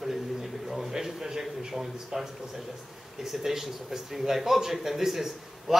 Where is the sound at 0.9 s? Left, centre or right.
Centre.